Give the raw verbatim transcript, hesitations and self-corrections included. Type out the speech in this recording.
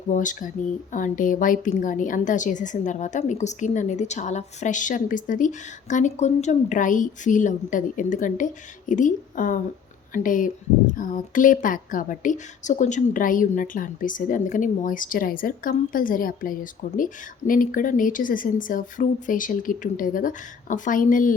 Wash కానీ, అంటే wiping కానీ అంతా చేసేసిన తర్వాత మీకు స్కిన్ అనేది చాలా ఫ్రెష్ అనిపిస్తుంది. కానీ కొంచెం డ్రై ఫీల్ ఉంటుంది, ఎందుకంటే ఇది అంటే క్లే ప్యాక్ కాబట్టి. సో కొంచెం డ్రై ఉన్నట్లు అనిపిస్తుంది. అందుకని moisturiser compulsory apply చేసుకోండి. నేను ఇక్కడ Nature's Essence fruit facial kit ఉంటుంది కదా, ఫైనల్.